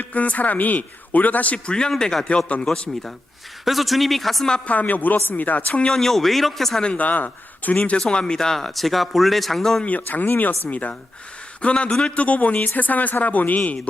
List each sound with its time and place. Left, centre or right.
0.0 s a man's voice: left
1.5 s speech: centre
4.6 s a man's voice: left
5.8 s speech: centre
6.8 s speech: left
7.9 s speech: centre
9.8 s a man's voice: left